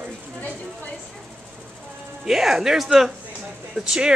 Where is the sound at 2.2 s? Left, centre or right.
Centre.